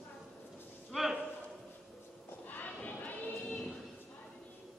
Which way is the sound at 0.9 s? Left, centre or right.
Centre.